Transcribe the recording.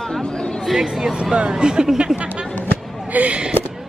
Sexy as fuck.